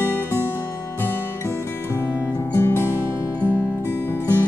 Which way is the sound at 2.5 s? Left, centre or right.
Left.